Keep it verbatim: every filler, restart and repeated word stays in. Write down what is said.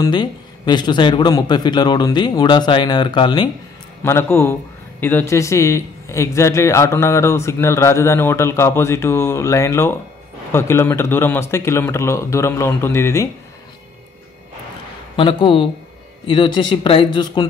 ఉంది. West side కూడా ముప్పై ఫీట్ల రోడ్ ఉంది. ఉడా సాయినగర్ కాలనీ. మనకు ఇది వచ్చేసి ఎగ్జాక్ట్లీ ఆటోనగర్ సిగ్నల్ రాజధాని హోటల్కి ఆపోజిట్ లైన్లో ఒక కిలోమీటర్ దూరం వస్తే కిలోమీటర్లో దూరంలో ఉంటుంది ఇది. మనకు ఇది వచ్చేసి ప్రైస్ చూసుకుంటే.